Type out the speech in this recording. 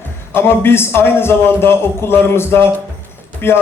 Ama biz aynı zamanda okullarımızda bir